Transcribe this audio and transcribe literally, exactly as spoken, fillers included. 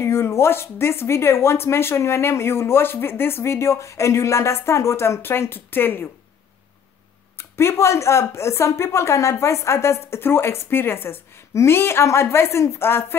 You'll watch this video, I won't mention your name. You will watch this video and you'll understand what I'm trying to tell you. People, uh, some people can advise others through experiences. Me, I'm advising uh,